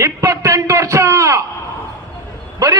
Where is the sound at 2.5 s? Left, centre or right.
Right.